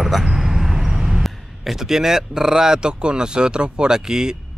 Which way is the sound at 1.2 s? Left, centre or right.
Centre.